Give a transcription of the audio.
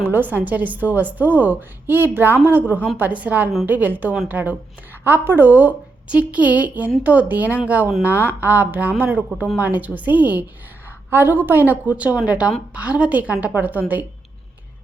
సంచరిస్తూ వస్తూ ఈ బ్రాహ్మణ గృహం పరిసరాల నుండి వెళ్తూ ఉంటాడు. అప్పుడు చిక్కి ఎంతో దీనంగా ఉన్న ఆ బ్రాహ్మణుడు కుటుంబాన్ని చూసి అరుగుపైన కూర్చో ఉండటం పార్వతి కంటపడుతుంది.